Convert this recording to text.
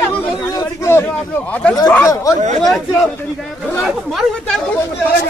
मारूंगा।